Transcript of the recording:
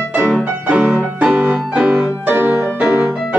(no speech)